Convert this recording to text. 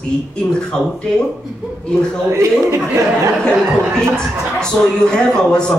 Be in Gauteng. In Gauteng, you can compete. So you have our support.